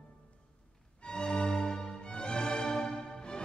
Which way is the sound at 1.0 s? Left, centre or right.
Left.